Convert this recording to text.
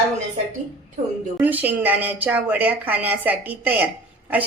होण्यासाठी ठेवून देऊ. शेंगदाण्याच्या वड्या खाण्यासाठी तयार.